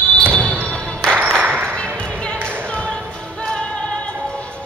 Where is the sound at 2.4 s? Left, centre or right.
Right.